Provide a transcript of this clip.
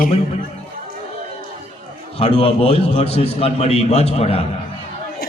Haroa boys versus Kanmari Bajpara.